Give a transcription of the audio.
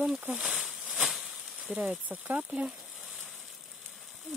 Собирается капля.